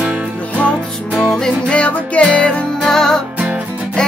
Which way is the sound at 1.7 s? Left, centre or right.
Left.